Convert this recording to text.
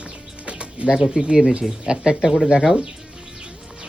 দেখো কি কি এনেছি, একটা একটা করে দেখাও।